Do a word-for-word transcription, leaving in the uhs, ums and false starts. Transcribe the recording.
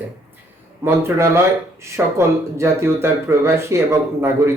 মন্ত্রণালয় সকল জাতীয়তার প্রবাসী এবং নাগরিক।